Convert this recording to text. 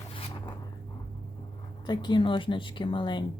Такі ножнички маленькі.